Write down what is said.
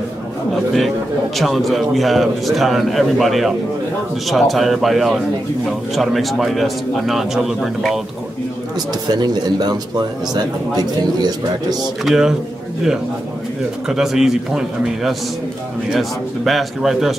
A big challenge that we have is tiring everybody out. Just try to tire everybody out and, you know, try to make somebody that's a non-dribbler bring the ball up the court. Is defending the inbounds play, is that a big thing that you guys practice? Yeah, because that's an easy point. I mean, that's the basket right there.